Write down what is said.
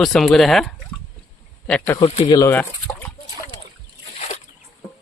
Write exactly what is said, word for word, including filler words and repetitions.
পরিশ্রম করে হ্যাঁ একটা খুঁটটি গেল গা।